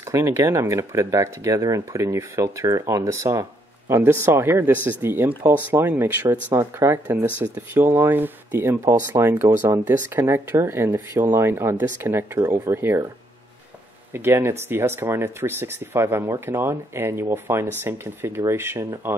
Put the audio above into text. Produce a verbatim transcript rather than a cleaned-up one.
Clean again. I'm going to put it back together and put a new filter on the saw. On this saw here, this is the impulse line. Make sure it's not cracked, and this is the fuel line. The impulse line goes on this connector and the fuel line on this connector over here. Again, it's the Husqvarna three sixty-five I'm working on, and you will find the same configuration on